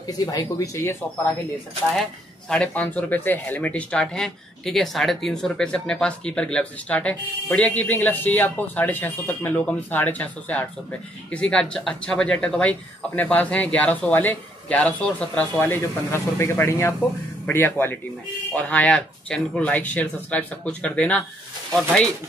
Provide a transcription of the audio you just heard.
किसी भाई को भी चाहिए शॉप पर आके ले सकता है। 550 रुपये से हेलमेट स्टार्ट है, ठीक है। 350 रुपये से अपने पास keeper gloves start है। बढ़िया कीपिंग ग्लव्स चाहिए आपको 650 तक में लो कम 650 से 800 रुपये। किसी का अच्छा बजट है तो भाई अपने पास हैं 1100 वाले, 1100 और 1700 वाले जो 1500 रुपये के पड़ेंगे आपको बढ़िया क्वालिटी में। और हाँ यार, चैनल को like share subscribe सब कुछ कर देना। और भाई।